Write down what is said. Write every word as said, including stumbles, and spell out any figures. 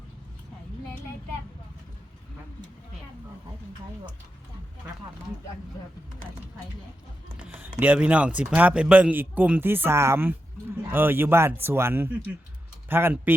เดี๋ยวพี่น้องสิพาไปเบิ่งอีกกลุ่มที่สาม เอออยู่บ้านสวน พากันปี